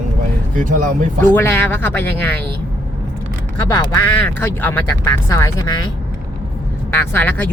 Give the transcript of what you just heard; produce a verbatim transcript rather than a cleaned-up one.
ไปคือถ้าเราไม่ฝัน รู้แล้วว่าเขาไปยังไง เขาบอกว่าเขาออกมาจากปากซอยใช่ไหม ปากซอยแล้วเขา